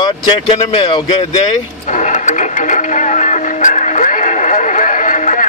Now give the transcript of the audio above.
Check in the mail. Good day.